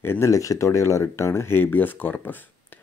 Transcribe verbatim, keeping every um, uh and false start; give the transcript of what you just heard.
എന്ന ലക്ഷ്യത്തോടെയുള്ള റിട്ടാണ് habeas corpus.